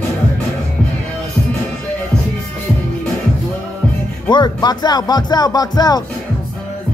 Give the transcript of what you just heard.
Work, box out, box out, box out.